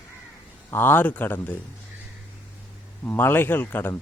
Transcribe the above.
ஆறு கடந்து, மலைகள் கடந்து.